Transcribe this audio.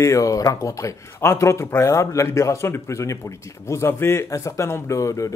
Rencontrer. Entre autres préalables, la libération des prisonniers politiques. Vous avez un certain nombre de